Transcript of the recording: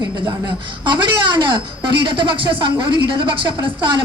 ാണ്. അവിടെയാണ് ഒരു ഇടതുപക്ഷ പ്രസ്ഥാനം.